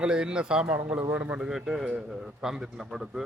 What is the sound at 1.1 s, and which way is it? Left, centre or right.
Speech, right.